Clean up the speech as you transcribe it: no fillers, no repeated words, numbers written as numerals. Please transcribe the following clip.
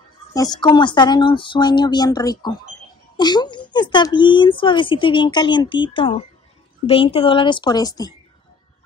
Es como estar en un sueño bien rico. Está bien suavecito y bien calientito. $20 por este.